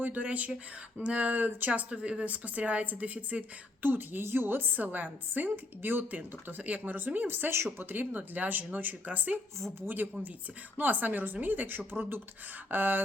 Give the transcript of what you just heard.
До речі, часто спостерігається дефіцит. Тут є йод, селен, цинк, біотин. Тобто, як ми розуміємо, все, що потрібно для жіночої краси в будь-якому віці. Ну, а самі розумієте, якщо продукт